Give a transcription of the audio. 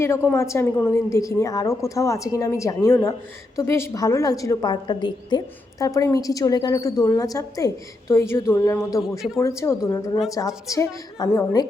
এরকম আছে আমি কোনোদিন দেখিনি, আরও কোথাও আছে কিনা আমি জানিও না। তো বেশ ভালো লাগছিল পার্কটা দেখতে। তারপরে মিঠি চলে গেল একটু দোলনা চাপতে। তো এই যে দোলনার মধ্যে বসে পড়েছে, ও দোলনা টোলনা চাপছে। আমি অনেক।